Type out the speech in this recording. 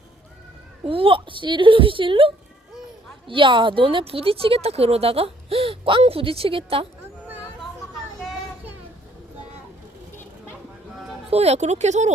우와, 실룩실룩? 야, 너네 부딪히겠다 그러다가 꽝 부딪히겠다. 소야, 그렇게 서로.